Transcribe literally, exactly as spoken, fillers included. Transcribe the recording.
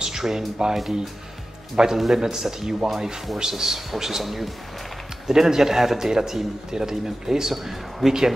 Constrained by the by the limits that the U I forces forces on you. They didn't yet have a data team data team in place, so we came.